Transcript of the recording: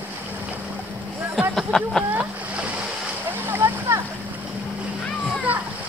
Nak batu percuma? Nak batu tak? Tak.